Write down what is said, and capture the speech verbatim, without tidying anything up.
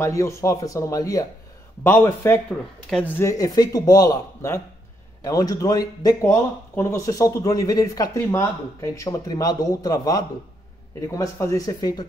Anomalia ou sofre essa anomalia. Ball Effect quer dizer efeito bola, né? É onde o drone decola, quando você solta o drone, em vez de ele ficar trimado, que a gente chama trimado ou travado, ele começa a fazer esse efeito aqui.